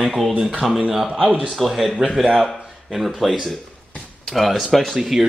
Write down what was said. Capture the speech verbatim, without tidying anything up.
Wrinkled and coming up, I would just go ahead, rip it out and replace it. Uh, especially here.